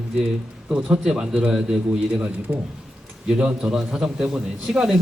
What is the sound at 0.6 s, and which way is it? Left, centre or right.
A man's voice, centre.